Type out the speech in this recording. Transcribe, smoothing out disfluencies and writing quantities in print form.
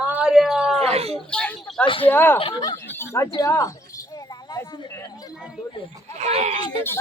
யாரு? லாச்சியா? லாச்சியா? சொல்லு.